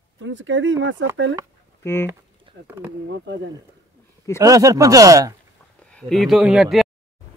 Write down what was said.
तुमसे कह the master साहब पहले के वहाँ पर जाना। अरे सरपंच ये तो यहाँ।